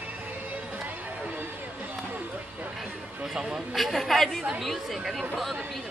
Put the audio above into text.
You want something? I need the music. I need to follow the beat.